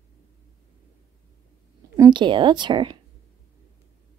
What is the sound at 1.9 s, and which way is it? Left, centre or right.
Speech, centre.